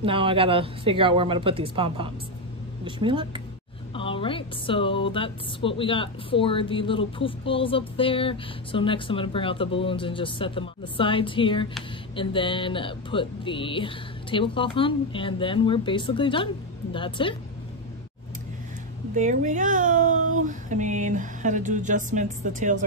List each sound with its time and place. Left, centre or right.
0.0 s speech: centre
3.9 s a woman's voice: centre
19.1 s speech: right